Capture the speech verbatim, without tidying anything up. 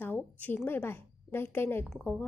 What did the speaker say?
Sáu chín bảy bảy. Đây, cây này cũng có.